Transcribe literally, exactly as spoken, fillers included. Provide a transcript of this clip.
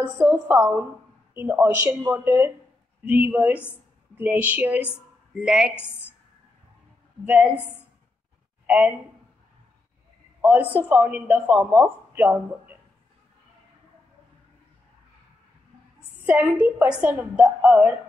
Also found in ocean water, rivers, glaciers, lakes, wells, and also found in the form of groundwater. seventy percent of the earth.